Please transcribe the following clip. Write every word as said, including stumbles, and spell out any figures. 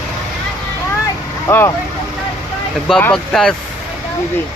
Oh. Nagbabagtas. Bibi.